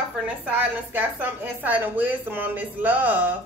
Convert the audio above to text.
Suffering in silence got some insight and wisdom on this love.